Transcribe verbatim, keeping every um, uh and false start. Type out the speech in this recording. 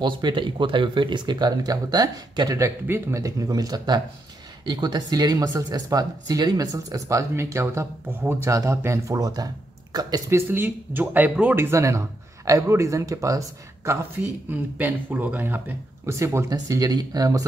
Phosphate है, इकोथायोफेट, इसके कारण क्या होता है, कैटरेक्ट भी तुम्हें देखने को मिल सकता है। एक होता है ciliary muscles spasm. Ciliary muscles spasm में क्या होता है, बहुत ज़्यादा पेनफुल होता है, स्पेशली जो आईब्रो रीजन है ना, आईब्रो रीजन के पास काफ़ी पेनफुल होगा यहाँ पे, उसे बोलते हैं सिलियरी मसल।